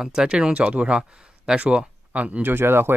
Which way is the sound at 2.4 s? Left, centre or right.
Right.